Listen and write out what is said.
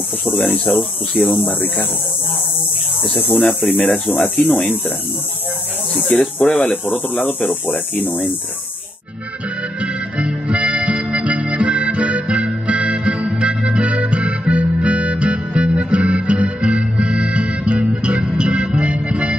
Grupos organizados pusieron barricadas. Esa fue una primera acción. Aquí no entra, ¿no? Si quieres, pruébale por otro lado, pero por aquí no entra.